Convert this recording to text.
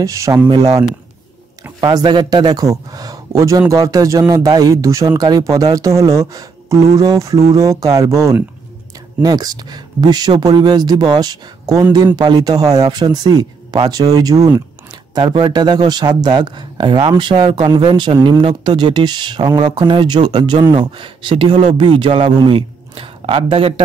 সম্মেলন। 5 দাগেরটা দেখো, ওজোন গর্তের জন্য দায়ী দূষণকারী পদার্থ হলো ক্লোরোফ্লুরোকার্বন। নেক্সট, বিশ্ব পরিবেশ দিবস কোন দিন পালিত হয়? Option C 5ই June. তারপর এটা দেখো 7 দাগ, রামসার কনভেনশন নিম্নোক্ত যেটি সংরক্ষণের জন্য সেটি হলো বি জলাভূমি। 8 দাগেরটা।